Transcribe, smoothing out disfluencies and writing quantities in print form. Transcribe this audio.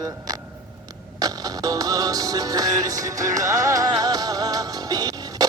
Dolu süpür süpür ah. Bir.